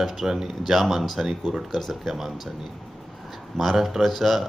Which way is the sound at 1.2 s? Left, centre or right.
Right.